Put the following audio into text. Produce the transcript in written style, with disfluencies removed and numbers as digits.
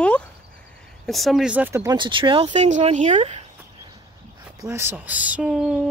And somebody's left a bunch of trail things on here. Bless all souls.